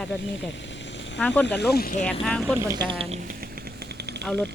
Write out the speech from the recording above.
ตอนนี้ก็ ห่างคนก็ลงแขกห่างคนเพิ่นก็ เอารถ